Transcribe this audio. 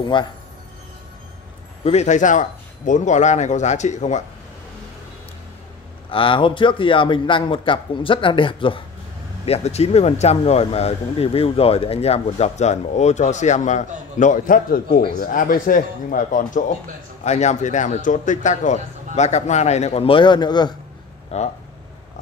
Loa. Quý vị thấy sao ạ? Bốn quả loa này có giá trị không ạ? Hôm trước thì mình đăng một cặp cũng rất là đẹp rồi, đẹp tới 90% rồi mà cũng review rồi thì anh em còn dập dần mà ô cho xem nội thất rồi củ rồi ABC, nhưng mà còn chỗ anh em phía Nam thì chốt tích tắc rồi. Và cặp loa này còn mới hơn nữa cơ. Đó.